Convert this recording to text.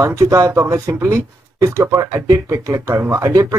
बन चुका है। तो मैं सिंपली इसके ऊपर एडिट पे क्लिक करूंगा। एडिट पे।